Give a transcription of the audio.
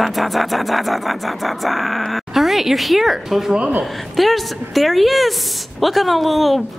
All right, you're here. Where's Ronald? There he is. Look on a little